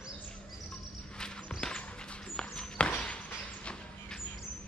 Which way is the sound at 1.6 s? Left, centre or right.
Left.